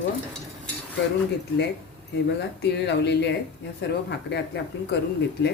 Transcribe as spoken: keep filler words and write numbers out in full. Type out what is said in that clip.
करून घेतले आहेत. हे बघा, तीळ लावलेले आहेत. या सर्व भाकऱ्या आतल्या आपण करून घेतल्या.